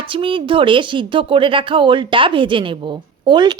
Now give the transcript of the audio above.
5 minute ধরে সিদ্ধ করে রাখা ওলটা ভেজে নেব। ওলটা।